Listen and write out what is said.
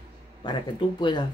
Para que tú puedas.